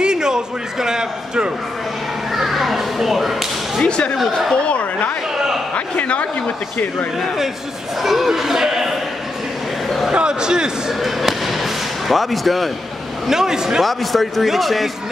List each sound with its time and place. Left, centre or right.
0.0 s a man's voice: centre
2.3 s a sound: centre
3.8 s speech: left
6.0 s a man's voice: left
8.0 s speech: centre
9.8 s a sound: centre
10.1 s a man's voice: right
10.9 s fireworks: centre
13.3 s speech: centre
13.8 s a man's voice: centre